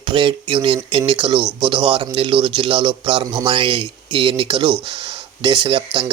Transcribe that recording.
Trade union ఎన్నికలు బుధవారం నెల్లూరు జిల్లాలో ప్రారంభమయ్యాయి. ఈ ఎన్నికలు దేశవ్యాప్తంగా.